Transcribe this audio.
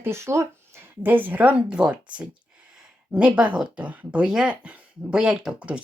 Пішло десь грам 20. Небагато, бо я й так.